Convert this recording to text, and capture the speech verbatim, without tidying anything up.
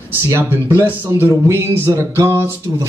See, I've been blessed under the wings of the gods through the